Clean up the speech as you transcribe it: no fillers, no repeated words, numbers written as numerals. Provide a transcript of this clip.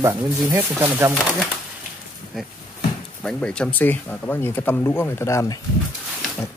Bản nguyên zin hết 100% các bác nhé. Đấy. Bánh 700C và các bác nhìn cái tăm đũa người ta đan này. Đấy,